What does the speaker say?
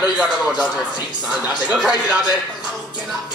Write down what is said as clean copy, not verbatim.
Know you got another one, Dante. Thanks, son. Dante. Go crazy, Dante.